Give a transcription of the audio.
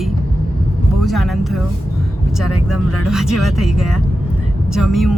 બહુ જ આનંદ થયો. બિચારા એકદમ રડવા જેવા થઈ ગયા. જમ્યું.